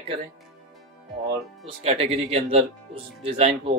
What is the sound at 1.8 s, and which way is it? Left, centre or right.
A man's voice, centre.